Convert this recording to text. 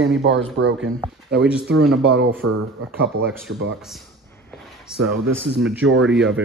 Whammy bar is broken that we just threw in a bottle for a couple extra bucks. So this is majority of it.